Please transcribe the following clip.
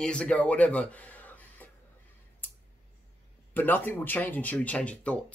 Years ago, whatever. But nothing will change until you change your thoughts.